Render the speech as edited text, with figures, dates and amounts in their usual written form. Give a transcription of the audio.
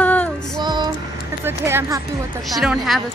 Well, it's okay. I'm happy with the She don't have a